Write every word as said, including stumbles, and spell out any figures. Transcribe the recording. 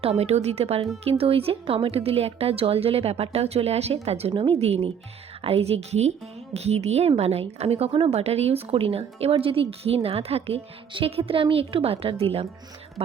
টমেটোও দিতে পারেন, কিন্তু ওই যে টমেটো দিলে একটা জল জলে ব্যাপারটাও চলে আসে, তার জন্য আমি দিইনি। আর এই যে ঘি, ঘি দিয়ে আমি বানাই, আমি কখনো বাটার ইউজ করি না। এবার যদি ঘি না থাকে সেক্ষেত্রে আমি একটু বাটার দিলাম।